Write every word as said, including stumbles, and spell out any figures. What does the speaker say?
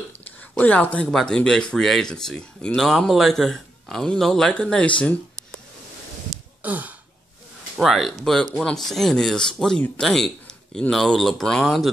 What do y'all think about the N B A free agency? You know, I'm a Laker. I'm, you know, Laker Nation. Uh, right, but what I'm saying is, what do you think? You know, LeBron,